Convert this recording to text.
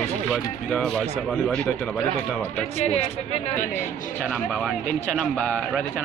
Twalipila, balileta ba tax post. Cha number 1, then cha number rather cha.